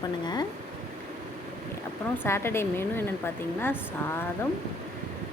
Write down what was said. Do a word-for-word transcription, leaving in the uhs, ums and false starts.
பண்ணுங்கள். அப்புறம் Saturday menu என்னென்னு பார்த்தீங்கன்னா சாதம்.